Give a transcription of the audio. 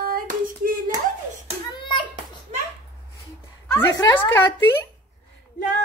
Ладушки, ладушки. Зехрашка, а ты?